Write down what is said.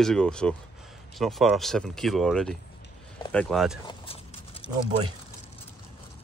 Ago, so it's not far off 7 kilo already. Big lad. Oh boy.